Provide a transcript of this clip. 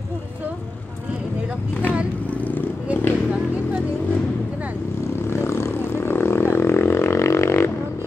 Curso, ¿sí?, en el hospital, y es jefa de una profesional.